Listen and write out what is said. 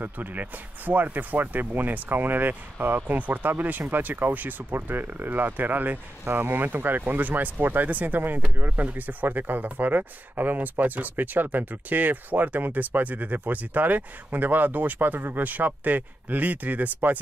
Trăsăturile. Foarte, foarte bune scaunele, confortabile și îmi place că au și suporte laterale în momentul în care conduci mai sport. Haideți să intrăm în interior pentru că este foarte cald afară. Avem un spațiu special pentru cheie, foarte multe spații de depozitare, undeva la 24,7 litri de spații.